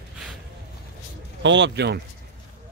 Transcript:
Hold up, Joan.